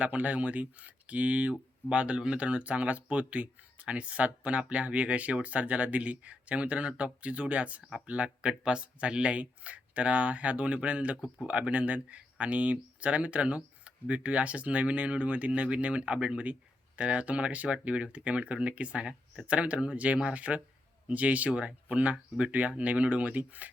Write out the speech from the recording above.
आपण लाईव्हमध्ये की बादल पण मित्रांनो चांगलाच पळतोय आणि साथ पण आपल्या वेगळ्या शेवट सर्जाला दिली. त्या मित्रांनो टॉपची जोडी आज आपल्याला कटपास झालेली आहे. तर ह्या दोन्हीपर्यंत खूप खूप अभिनंदन. आणि चला मित्रांनो, भेटूया अशाच नवीन नवीन व्हिडिओमध्ये, नवीन नवीन अपडेटमध्ये. तर तुम्हाला कशी वाटली व्हिडिओ ते कमेंट करून नक्कीच सांगा. तर चला मित्रांनो, जय महाराष्ट्र, जय शिवराय. पुन्हा भेटूया नवीन व्हिडिओमध्ये.